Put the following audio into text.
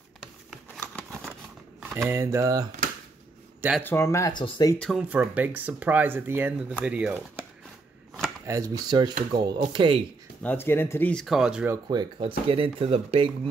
And that's where I'm at. So stay tuned for a big surprise at the end of the video as we search for gold. Okay, now let's get into these cards real quick. Let's get into the big